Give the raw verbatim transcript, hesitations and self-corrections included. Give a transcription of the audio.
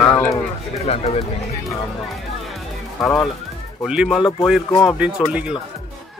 வீட்டில் அண்டர்வெல்மிங். ஆமாம், பரவாயில்ல, கொல்லிமலை போயிருக்கோம் அப்படின்னு சொல்லிக்கலாம்.